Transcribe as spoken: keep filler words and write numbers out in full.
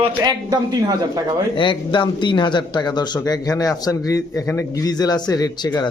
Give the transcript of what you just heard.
একদম তিন হাজার টাকা ভাই। একদম তিন হাজার টাকা দর্শক। এখানে আফসান গ্রি- এখানে গ্রিজেল আছে, রেড চেকার।